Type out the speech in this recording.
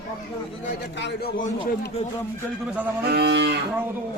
মুখে মুখে মুখে সাদা মানুষ। তোমার মতো।